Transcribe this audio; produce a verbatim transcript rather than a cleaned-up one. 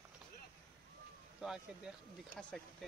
तो आके देख दिखा सकते हैं।